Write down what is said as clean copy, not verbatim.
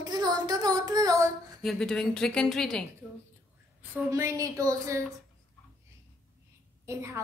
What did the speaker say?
You'll be doing trick and treating. So many dolls in house.